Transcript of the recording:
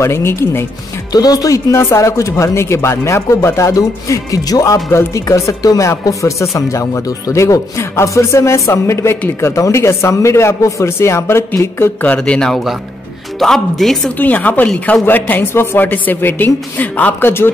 पढ़ेंगे कि नहीं। तो दोस्तों इतना सारा कुछ भरने के बाद मैं आपको बता दूं कि जो आप गलती कर सकते हो मैं आपको फिर से समझाऊंगा दोस्तों। देखो अब फिर से मैं सबमिट पे क्लिक करता हूं, ठीक है। सबमिट पे आपको फिर से यहाँ पर क्लिक कर देना होगा। तो आप देख सकते हो यहाँ पर लिखा हुआ है thanks for participating, आपका जो